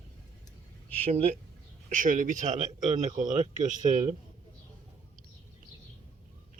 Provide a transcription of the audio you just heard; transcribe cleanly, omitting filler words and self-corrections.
Şimdi şöyle bir tane örnek olarak gösterelim.